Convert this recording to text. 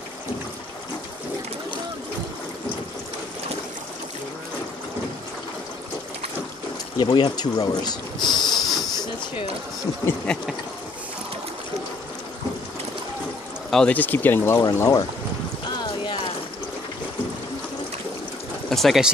Yeah, but we have two rowers. That's true. Oh, they just keep getting lower and lower. Oh, yeah. It's like I see.